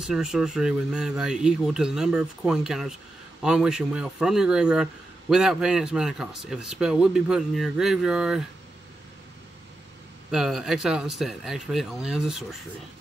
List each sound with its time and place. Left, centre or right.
0.0 s speech: centre
10.3 s speech: centre